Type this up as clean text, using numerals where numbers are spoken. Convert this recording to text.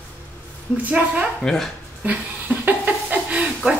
Moet ik het zeggen? Ja.